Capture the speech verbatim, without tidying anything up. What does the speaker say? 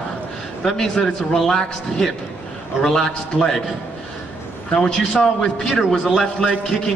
That means that it's a relaxed hip, a relaxed leg. Now what you saw with Peter was a left leg kicking.